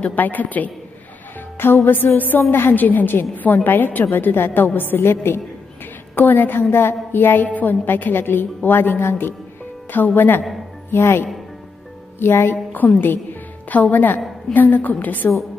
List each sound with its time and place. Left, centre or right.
0.0 s a woman's voice: left
1.6 s a woman's voice: left
6.1 s a woman's voice: left